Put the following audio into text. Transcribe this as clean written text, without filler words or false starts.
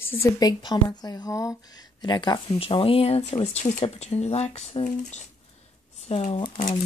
This is a big polymer clay haul that I got from Joann's. It was two separate transactions. So,